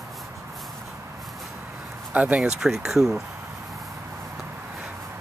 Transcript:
I think it's pretty cool.